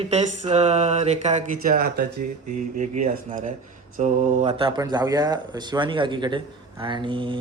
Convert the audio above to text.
Taste रेखा काकीच्या हाताची ही वेगळी असणार आहे. सो आता आपण जाऊया शिवानी काकीकडे आणि.